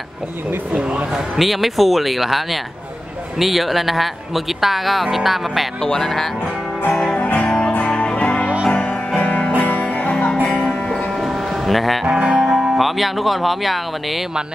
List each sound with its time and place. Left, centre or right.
0.7 s speech: right
1.3 s speech: centre
5.8 s speech: centre
6.9 s music: centre
7.2 s music: left
11.1 s music: centre
12.1 s speech: centre